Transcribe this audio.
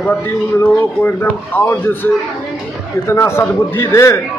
भगवती उन लोगों को एकदम और जैसे इतना सद्बुद्धि दे।